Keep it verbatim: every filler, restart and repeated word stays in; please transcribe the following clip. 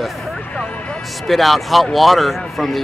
Spit out hot water from the